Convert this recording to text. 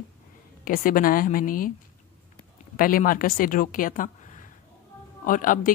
कैसे बनाया है मैंने ये, पहले मार्कर से ड्रॉ किया था। और अब।